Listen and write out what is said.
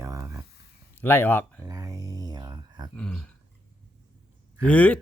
ออกครับ ไล่ออก ไล่ออกครับ หรือ